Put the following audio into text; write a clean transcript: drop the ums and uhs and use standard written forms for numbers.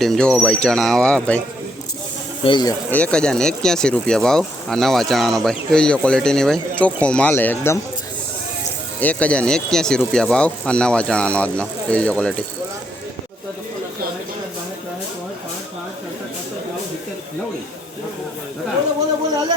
જુઓ ભાઈ, ચણા આવા ભાઈ, જોઈ લો, 1081 રૂપિયા ભાવ આ નવા ચણાનો ભાઈ. જોઈ લો ક્વોલિટીની ભાઈ, ચોખ્ખો માલ હે એકદમ. 1081 રૂપિયા ભાવ આ નવા ચણાનો આજનો. જોઈ લો ક્વોલિટી.